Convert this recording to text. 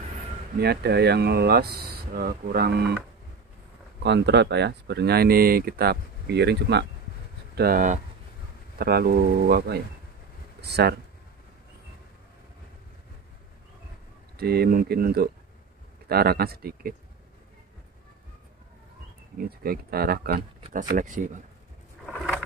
Ini ada yang los, kurang kontrol Pak ya. Sebenarnya ini kita piring cuma sudah terlalu apa ya, besar. Jadi mungkin untuk kita arahkan sedikit. Ini juga kita arahkan, kita seleksi Pak.